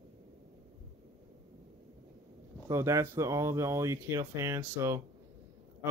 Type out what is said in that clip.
So that's for all of it, all you Kato fans. So.